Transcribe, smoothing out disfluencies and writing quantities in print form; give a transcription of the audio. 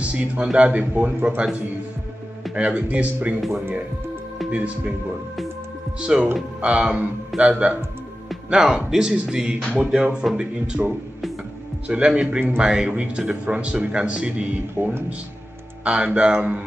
See it under the bone properties, and you have this spring bone here. This is spring bone. So that's that. Now this is the model from the intro. So let me bring my rig to the front so we can see the bones. And